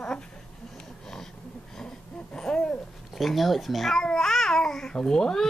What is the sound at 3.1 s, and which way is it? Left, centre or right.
Speech, centre.